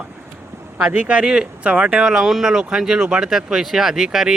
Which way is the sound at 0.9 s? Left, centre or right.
Right.